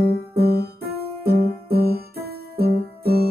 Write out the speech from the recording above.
(no speech)